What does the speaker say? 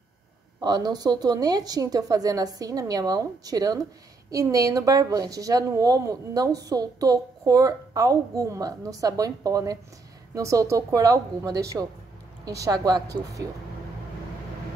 Ó, não soltou nem a tinta eu fazendo assim na minha mão, tirando, e nem no barbante. Já no Omo não soltou cor alguma, no sabão em pó, né? Não soltou cor alguma. Deixa eu enxaguar aqui o fio.